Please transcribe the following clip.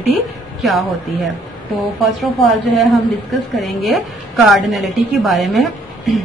क्या होती है। तो first of all जो है हम डिस्कस करेंगे कार्डिनलिटी के बारे में।